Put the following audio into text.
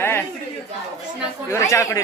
ಇವರು ಚಾ ಕುಡಿ.